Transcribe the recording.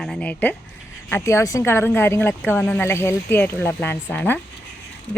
കാണാനായിട്ട്. അത്യാവശ്യം കളറും കാര്യങ്ങളൊക്കെ വന്ന് നല്ല ഹെൽത്തി ആയിട്ടുള്ള പ്ലാന്റ്സ് ആണ്.